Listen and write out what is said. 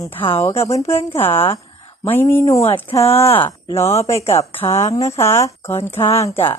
เถาค่ะเพื่อนๆค่ะ ไม่มีหนวดค่ะล้อไปกับค้างนะคะ ค่อนข้างจะ